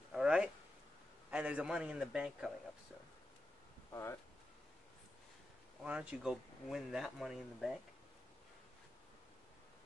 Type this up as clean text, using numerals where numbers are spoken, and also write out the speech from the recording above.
Alright? And there's a Money in the Bank coming up soon. Alright. Why don't you go win that Money in the Bank?